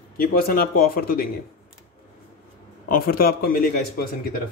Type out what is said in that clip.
ये पर्सन आपको ऑफर तो देंगे, ऑफर तो आपको मिलेगा इस पर्सन की तरफ।